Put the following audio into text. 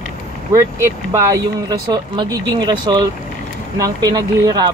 Worth it ba yung magiging result ng pinaghihirapan?